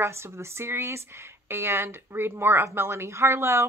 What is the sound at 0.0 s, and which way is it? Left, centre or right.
Speech, right.